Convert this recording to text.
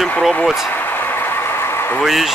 Будем пробовать выезжать.